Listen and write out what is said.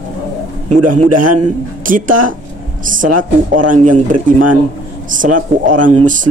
Mudah-mudahan kita selaku orang yang beriman, selaku orang muslim.